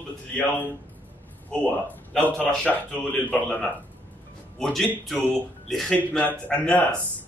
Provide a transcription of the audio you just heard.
اليوم هو لو ترشحت للبرلمان وجدت لخدمة الناس.